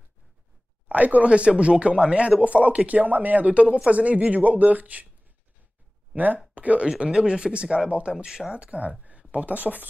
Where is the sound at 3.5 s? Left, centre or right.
Right.